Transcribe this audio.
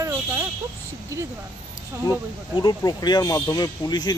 তারা খুব শিগগিরই ধরা সম্ভব হইব। পুরো প্রক্রিয়ার মাধ্যমে পুলিশি।